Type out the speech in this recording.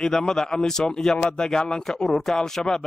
Ciidamada AMISOM iyo la dagaalanka ururka Al-Shabaab.